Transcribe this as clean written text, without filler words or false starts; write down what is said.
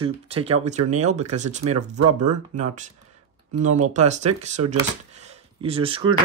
To take out with your nail because it's made of rubber, not normal plastic. So just use your screwdriver.